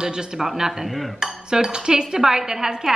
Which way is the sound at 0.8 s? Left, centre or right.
Centre.